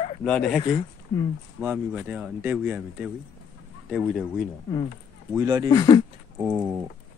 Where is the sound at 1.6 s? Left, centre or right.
Centre.